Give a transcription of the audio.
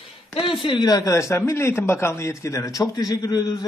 Evet sevgili arkadaşlar, Milli Eğitim Bakanlığı yetkililerine çok teşekkür ediyoruz.